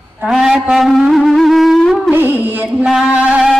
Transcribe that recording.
តែពុំមានឡើ